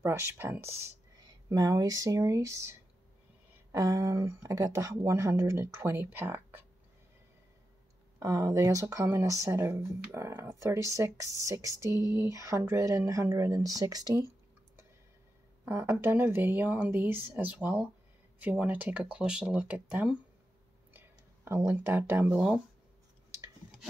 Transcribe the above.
Brush pens, Maui series. I got the 120 pack. They also come in a set of 36, 60, 100, and 160. I've done a video on these as well, if you want to take a closer look at them. I'll link that down below.